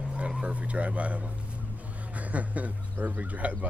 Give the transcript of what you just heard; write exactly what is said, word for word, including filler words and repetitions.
I got a perfect drive-by of him. Perfect drive-by.